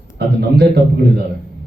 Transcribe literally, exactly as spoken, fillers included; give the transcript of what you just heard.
ಅದು ನಮ್ಮದೇ ತಪ್ಪುಗಳಿದ್ದಾವೆ.